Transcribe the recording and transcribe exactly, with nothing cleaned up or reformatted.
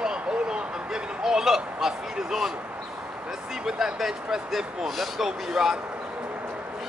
On, hold on. I'm giving them all up. My feet is on them. Let's see what that bench press did for them. Let's go, B-Rock.